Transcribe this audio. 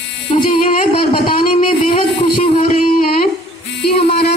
मुझे यह बताने में बेहद खुशी हो रही है कि हमारा।